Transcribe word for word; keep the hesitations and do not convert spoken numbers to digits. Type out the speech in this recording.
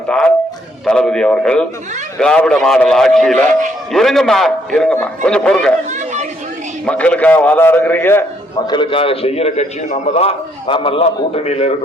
தான் தளபதி அவர்கள் திராவிட மாடல் ஆட்சியில. இருங்கம்மா, இருங்கம்மா, கொஞ்சம் பொறுங்க. மக்களுக்காக வாதாடுகிறீங்க, மக்களுக்காக செய்யற கட்சியும் நம்ம தான். நாம எல்லாம் கூட்டணியில இருக்கிறோம்.